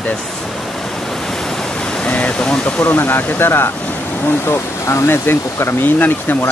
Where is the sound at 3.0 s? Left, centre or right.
Left.